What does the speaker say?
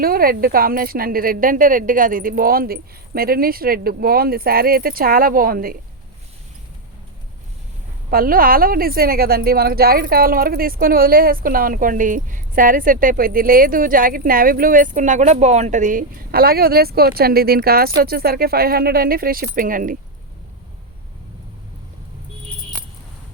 Blue red combination అండి. Red అంటే red కాదు, ఇది బాగుంది. మెరూనిష్ రెడ్ బాగుంది. శారీ అయితే చాలా బాగుంది. పళ్ళు ఆల్ ఓవర్ డిజైనే కదండి. మనకు జాకెట్ కావాలని వరకు తీసుకొని వదిలేసేసుకున్నాం అనుకోండి, శారీ సెట్ అయిపోయింది. లేదు, jacket navy blue వేసుకున్నా కూడా బాగుంటుంది. అలాగే వదిలేసుకోవచ్చండి. దీని కాస్ట్ వచ్చేసరికి 500 అండి, ఫ్రీ షిప్పింగ్ అండి.